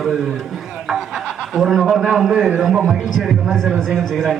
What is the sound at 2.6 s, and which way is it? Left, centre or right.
A man's voice, centre.